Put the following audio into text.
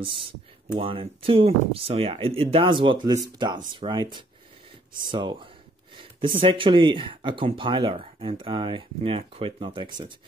1 and 2. So yeah, it does what Lisp does, right? So this is actually a compiler, and I, yeah, quit, not exit.